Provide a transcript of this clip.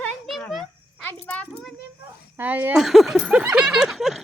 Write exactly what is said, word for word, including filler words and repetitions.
అటు బాపు. అయ్యా.